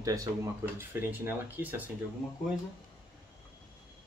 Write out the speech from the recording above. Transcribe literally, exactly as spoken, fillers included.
Acontece alguma coisa diferente nela aqui, se acende alguma coisa.